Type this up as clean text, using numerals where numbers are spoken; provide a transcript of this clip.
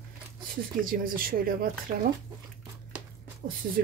Süzgecimizi şöyle batıralım. O süzül.